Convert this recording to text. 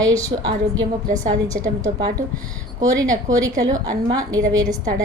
ఆయుష్ ఆరోగ్యము ప్రసాదించటంతో పాటు కోరిన కోరికలు హనుమ నెరవేరుస్తాడు.